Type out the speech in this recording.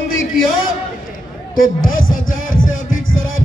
किया तो 10,000 से अधिक शराब।